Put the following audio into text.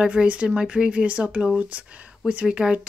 I've raised in my previous uploads with regard